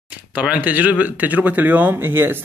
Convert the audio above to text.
طبعا تجربة اليوم هي.